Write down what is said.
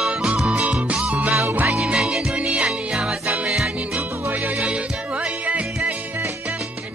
Mauaji mengi duniani hawasameani ndugu, oyoyoyo.